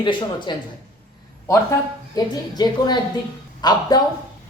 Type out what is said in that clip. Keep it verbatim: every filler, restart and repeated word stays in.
এলিভেশনও change হয়। অর্থাৎ এটি যে কোনো একদিক আপ ডাউন।